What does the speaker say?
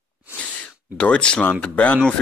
Deutschland, Bahnhof.